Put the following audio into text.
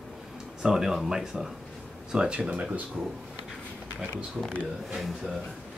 Some of them are mites. So I check the microscope here, and